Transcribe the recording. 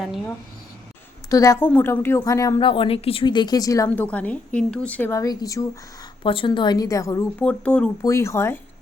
জানিও। তো দেখো মোটামুটি ওখানে আমরা অনেক কিছুই দেখেছিলাম দোকানে, কিন্তু সেভাবে কিছু পছন্দ হয়নি। দেখো রূপোর তো রূপোই হয়।